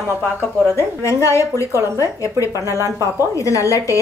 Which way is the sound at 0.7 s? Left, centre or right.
Left.